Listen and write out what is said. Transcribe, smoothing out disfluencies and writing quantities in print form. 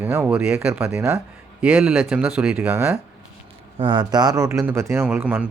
ஒரு ஏக்கர் பார்த்தீங்கன்னா 7 லட்சம் தான் சொல்லிட்டு இருக்காங்க. தார் ரோட்லேருந்து பார்த்தீங்கன்னா உங்களுக்கு மண்.